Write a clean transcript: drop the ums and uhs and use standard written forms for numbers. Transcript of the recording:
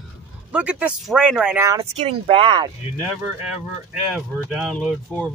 Look at this rain right now, and it's getting bad. You never, ever, ever download 4